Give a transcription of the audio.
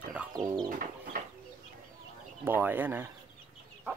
ទឹកដោះគោបយណា។